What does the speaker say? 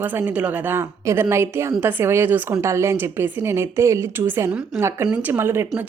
సన్నిధిలో కదా, ఏదన్నా అయితే అంతా శివయ్య చూసుకుంటారులే అని చెప్పేసి నేనైతే వెళ్ళి చూశాను. అక్కడి నుంచి మళ్ళీ రిటర్న్.